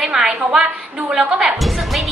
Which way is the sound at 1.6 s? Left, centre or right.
Centre.